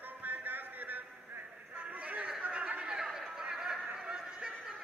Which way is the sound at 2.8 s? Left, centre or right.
Centre.